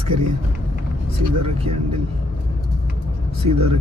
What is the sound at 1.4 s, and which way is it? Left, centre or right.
Speech, centre.